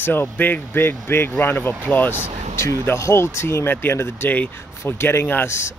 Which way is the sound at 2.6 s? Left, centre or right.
Left.